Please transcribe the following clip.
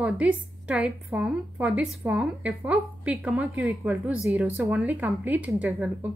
For this form f of p comma q equal to 0. So only complete integral.